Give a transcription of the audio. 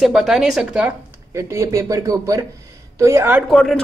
बता नहीं सकता ये पेपर के ऊपर। तो ये 8 क्वाड्रेंट्स।